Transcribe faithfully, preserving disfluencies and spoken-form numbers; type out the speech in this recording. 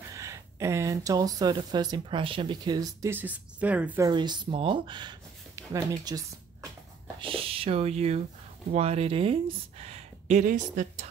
And also the first impression, because this is very, very small. Let me just show you what it is. It is the